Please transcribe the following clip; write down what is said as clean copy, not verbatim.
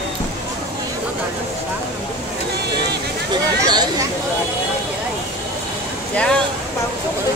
Dạ.